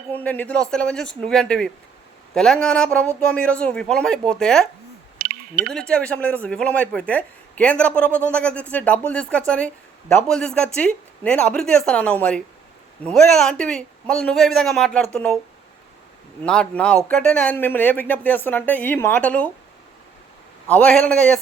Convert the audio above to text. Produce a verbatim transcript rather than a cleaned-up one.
ఉండే నిధులు వస్తలేవని చెప్పి నువ్వే అంటివి. తెలంగాణ ప్రభుత్వం ఈరోజు విఫలమైపోతే, నిధులు ఇచ్చే విషయంలో ఈరోజు విఫలమైపోతే కేంద్ర ప్రభుత్వం దగ్గర తీసుకొచ్చి డబ్బులు తీసుకొచ్చని డబ్బులు తీసుకొచ్చి నేను అభివృద్ధి చేస్తాను అన్నావు. మరి నువ్వే కదా అంటివి, మళ్ళీ నువ్వే విధంగా మాట్లాడుతున్నావు. నా నా ఒక్కటే నేను మిమ్మల్ని ఏ విజ్ఞప్తి చేస్తున్నా అంటే ఈ మాటలు అవహేళనగా చేస్తే.